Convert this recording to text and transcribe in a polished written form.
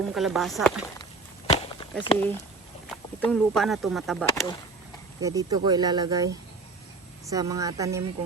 Kalabasa. Kasi itong lupa na to mataba to. Kaya dito ko ilalagay sa mga tanim ko.